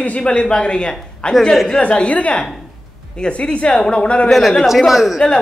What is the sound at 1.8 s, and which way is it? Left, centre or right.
A man's voice, left.